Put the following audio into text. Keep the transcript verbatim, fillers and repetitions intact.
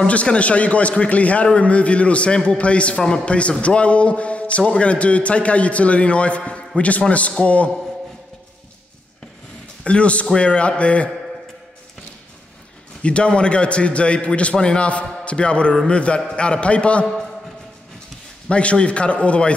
I'm just gonna show you guys quickly how to remove your little sample piece from a piece of drywall. So what we're gonna do, take our utility knife, we just wanna score a little square out there. You don't wanna go too deep, we just want enough to be able to remove that outer paper. Make sure you've cut it all the way